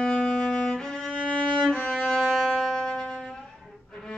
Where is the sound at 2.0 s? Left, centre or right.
Centre.